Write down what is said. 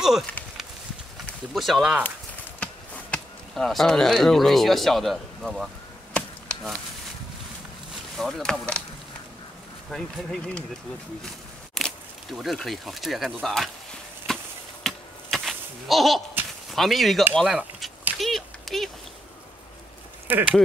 哦，也不小啦，啊，小的肉肉需要小的，知道不？啊，找这个大不大？还用你的锄头锄一下。对我这个可以，好，这下看多大啊！哦吼，旁边有一个，挖烂了。哎呦哎呦！